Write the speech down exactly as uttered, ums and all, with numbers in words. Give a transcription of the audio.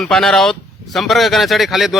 पाहणार आहोत. संपर्क करण्यासाठी खाली दोन.